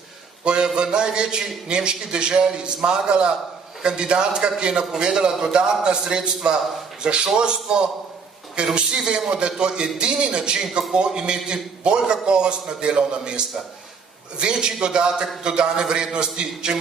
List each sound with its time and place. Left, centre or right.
0.5 s a man's voice: right